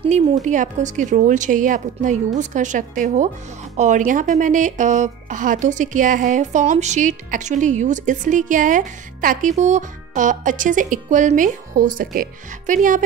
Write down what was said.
जितनी मोटी आपको इसकी रोल चाहिए आप उतना यूज़ कर सकते हो। और यहाँ पे मैंने हाथों से किया है। Form sheet actually use इसलिए किया है ताकि वो अच्छे से इक्वल में हो सके। फिर यहाँ पे।